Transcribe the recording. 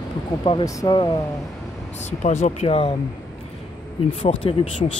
On peut comparer ça à si par exemple il y a une forte éruption.